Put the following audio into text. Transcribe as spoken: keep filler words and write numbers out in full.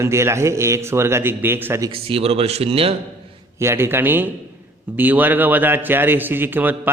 दिलेलं आहे ए एक्स वर्ग अधिक बी एक्स अधिक सी बरोबर शून्य. या ठिकाणी बी वर्ग वजा चार ए सीची किंमत.